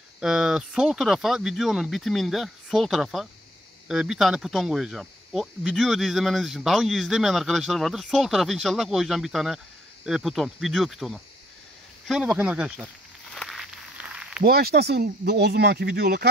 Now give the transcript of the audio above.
Sol tarafa videonun bitiminde sol tarafa bir tane buton koyacağım. O videoyu da izlemeniz için. Daha önce izlemeyen arkadaşlar vardır. Sol tarafa inşallah koyacağım bir tane buton. Video butonu. Şöyle bakın arkadaşlar. Bu ağaç nasıldı o zamanki videoyla?